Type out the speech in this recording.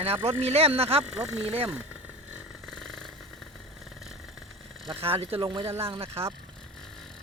นะครับรถมีเล่มนะครับ รถมีเล่ม ราคาเดี๋ยวจะลงไว้ด้านล่างนะครับ